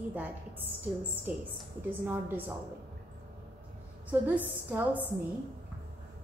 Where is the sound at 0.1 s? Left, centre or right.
Centre.